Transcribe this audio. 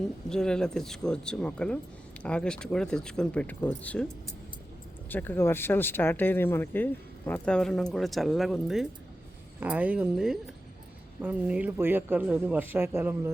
జూలైలో తెచ్చుకోవచ్చు మొక్కలు. ఆగస్టు కూడా తెచ్చుకొని పెట్టుకోవచ్చు. చక్కగా వర్షాలు స్టార్ట్ అయినాయి మనకి. వాతావరణం కూడా చల్లగా ఉంది, హాయిగా ఉంది. మనం నీళ్లు పోయక్కర్లేదు వర్షాకాలంలో.